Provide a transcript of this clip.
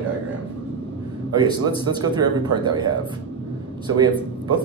Diagram. Okay, so let's go through every part that we have. So we have both.